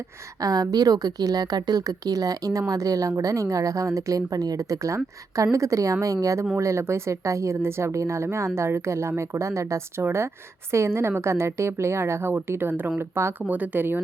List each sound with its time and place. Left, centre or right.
0.3 s a woman's voice: right
13.5 s speech: right